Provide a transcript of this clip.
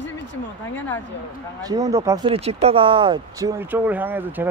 관심 있지 뭐 당연하죠. 강아지. 지금도 각설이 찍다가 지금 이쪽을 향해서 제가.